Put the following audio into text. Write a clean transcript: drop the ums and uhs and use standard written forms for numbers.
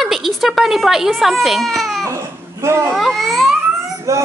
The Easter Bunny brought you something. Look.